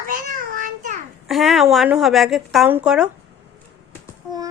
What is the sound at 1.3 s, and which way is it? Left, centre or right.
Speech, centre.